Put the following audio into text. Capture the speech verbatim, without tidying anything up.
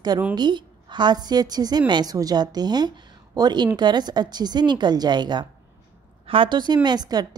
करूँगी। हाथ से अच्छे से मैश हो जाते हैं और इनका रस अच्छे से निकल जाएगा। हाथों से मैश करते।